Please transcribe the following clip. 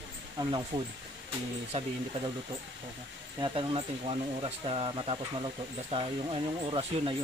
Ano ng food. Eh, sabi hindi pa daw luto. So, tinatanong natin kung anong oras na matapos maluto. Basta yung anong oras yun na yun.